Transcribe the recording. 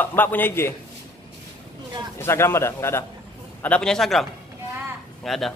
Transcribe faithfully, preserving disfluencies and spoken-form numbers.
Mbak punya I G? Enggak. Instagram ada? Enggak ada. Ada punya Instagram? Enggak. Enggak ada.